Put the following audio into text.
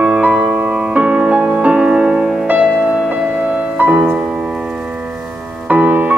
(no speech)